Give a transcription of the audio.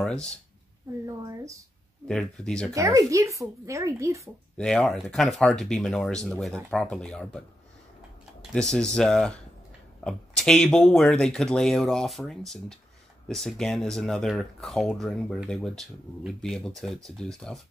Menorahs. These are kind very beautiful, very beautiful. They are. They're kind of hard to be menorahs in the way that properly are, but this is a table where they could lay out offerings, and this again is another cauldron where they would be able to do stuff.